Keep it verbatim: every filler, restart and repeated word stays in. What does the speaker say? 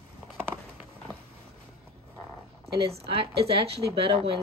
And it's, it's actually better when